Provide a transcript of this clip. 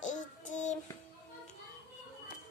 Iki.